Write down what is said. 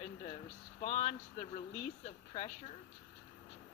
And to respond to the release of pressure.